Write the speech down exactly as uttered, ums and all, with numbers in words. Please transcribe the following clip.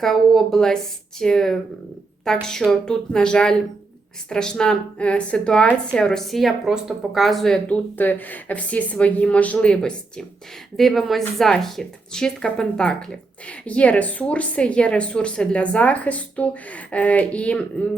Область. Е, Так що тут, на жаль, страшна е, ситуація. Росія просто показує тут е, всі свої можливості. Дивимось захід, шістка пентаклів. Є ресурси, є ресурси для захисту, е, і.